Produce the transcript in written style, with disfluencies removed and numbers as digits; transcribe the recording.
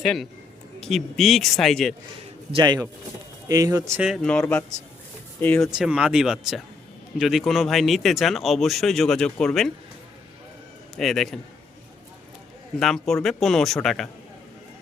কি বিগ সাইজের। যাই হোক, এই হচ্ছে নর বাচ্চা, এই হচ্ছে মাদি বাচ্চা। যদি কোনো ভাই নিতে চান অবশ্যই যোগাযোগ করবেন। এই দেখেন, দাম পড়বে 1500 টাকা।